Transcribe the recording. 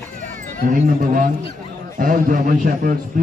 Ring number 1, all German Shepherds.